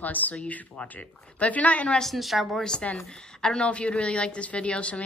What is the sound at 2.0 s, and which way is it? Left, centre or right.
Speech, centre.